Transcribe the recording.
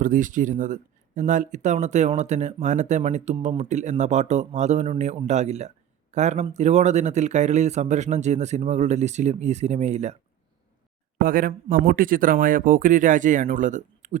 പ്രതീക്ഷിച്ചിരുന്നത്. എന്നാൽ ഇത്തവണത്തെ ഓണത്തിന് മാനത്തെ മണിത്തുമ്പമുട്ടിൽ എന്ന പാട്ടോ മാധവനുണ്ണിയോ ഉണ്ടാകില്ല. കാരണം തിരുവോണ ദിനത്തിൽ കൈരളിയിൽ സംപ്രേഷണം ചെയ്യുന്ന സിനിമകളുടെ ലിസ്റ്റിലും ഈ സിനിമയില്ല. പകരം മമ്മൂട്ടി ചിത്രമായ പോക്കിരി രാജയാണുള്ളത്.